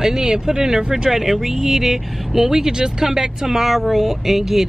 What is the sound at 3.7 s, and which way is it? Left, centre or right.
Speech, centre.